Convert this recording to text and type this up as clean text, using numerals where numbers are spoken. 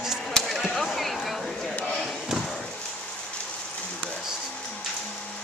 Just cover it. Oh, here you go. Sorry. Do your best.